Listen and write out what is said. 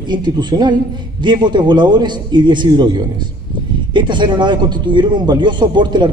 Institucional, 10 botes voladores y 10 hidroaviones. Estas aeronaves constituyeron un valioso aporte a la